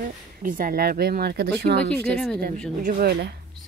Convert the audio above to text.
Güzeller. Benim arkadaşım Bakayım, bakayım, göremedim almıştı eskiden. ucunu. Ucu böyle.